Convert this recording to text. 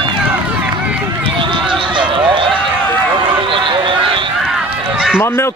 Come on, Milk.